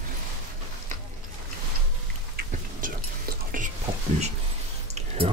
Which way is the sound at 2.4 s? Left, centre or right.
Right.